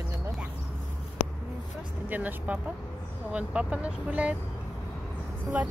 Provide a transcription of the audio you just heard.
Да? Да. Где наш папа? Вон папа наш гуляет.